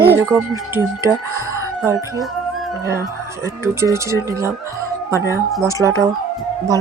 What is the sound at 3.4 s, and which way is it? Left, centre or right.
Speech, centre.